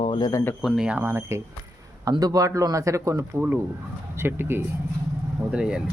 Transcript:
లేదంటే కొన్ని మనకి అందుబాటులో ఉన్నా సరే కొన్ని పూలు చెట్టుకి వదిలేయాలి.